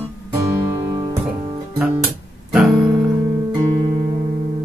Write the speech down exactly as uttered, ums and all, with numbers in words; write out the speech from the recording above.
쿵, 타, 따.